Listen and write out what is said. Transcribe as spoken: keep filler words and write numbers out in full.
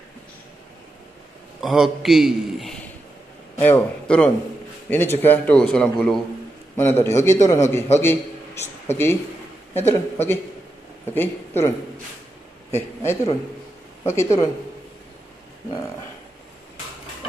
Hoki. Ayo turun. Ini juga tuh sulam bulu. Mana tadi? Hoki turun, hoki, hoki, hoki. Ayo turun, hoki, hoki turun. Eh, ayo turun. Hoki turun. Nah.